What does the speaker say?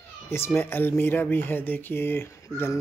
इसमें अलमीरा भी है, देखिए।